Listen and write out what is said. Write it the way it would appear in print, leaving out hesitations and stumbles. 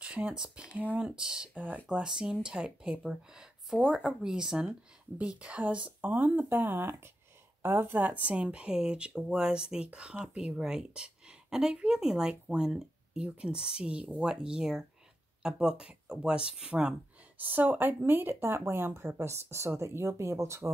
Transparent glassine type paper for a reason, because on the back of that same page was the copyright. And I really like when you can see what year a book was from. So I made it that way on purpose so that you'll be able to go